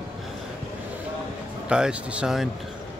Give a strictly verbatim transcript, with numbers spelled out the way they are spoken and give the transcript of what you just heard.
Da ist Design.